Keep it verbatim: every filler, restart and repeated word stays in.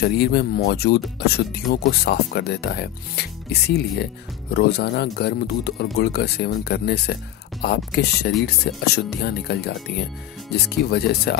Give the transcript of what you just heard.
शरीर में मौजूद अशुद्धियों को साफ कर देता है। इसीलिए रोज़ाना गर्म दूध और गुड़ का सेवन करने से आपके शरीर से अशुद्धियां निकल जाती हैं, जिसकी वजह से।